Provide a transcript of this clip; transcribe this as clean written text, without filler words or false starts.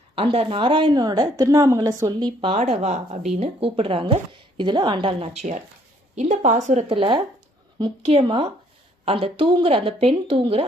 அந்த நாராயணனோட திருநாமங்களை சொல்லி பாடவா அப்படின்னு கூப்பிடுறாங்க இதில் ஆண்டாள் நாச்சியார். இந்த பாசுரத்தில் முக்கியமாக அந்த தூங்குற அந்த பெண் தூங்குற